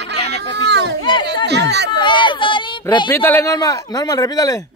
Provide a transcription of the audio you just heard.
Repítale, Norma. Norma, repítale.